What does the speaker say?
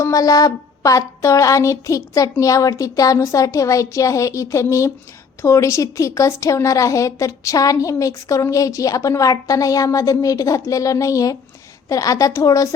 तुम्हाला पातळ आणि थिक चटणी आवडती त्यानुसार ठेवायची आहे. इथे मी थोडीशी थिकच ठेवणार आहे. तर छान ही मिक्स करून घ्यायची. आपण वाटताना यामध्ये मीठ घातलेलं नाही आहे. तर आता थोडंसं.